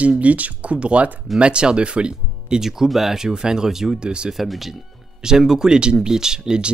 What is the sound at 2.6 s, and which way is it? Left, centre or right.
Speech, centre.